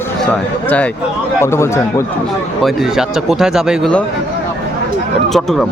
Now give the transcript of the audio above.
চাই। চাই। কত বলছেন? 35। আচ্ছা, কোথায় যাবে এগুলো? চট্টগ্রাম।